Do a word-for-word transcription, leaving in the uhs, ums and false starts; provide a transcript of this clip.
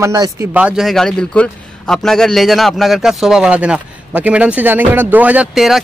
मानना इसकी बात जो है गाड़ी बिल्कुल अपना घर ले जाना, अपना घर का शोभा बढ़ा देना। बाकी मैडम से जानेंगे, मैडम दो हज़ार तेरह।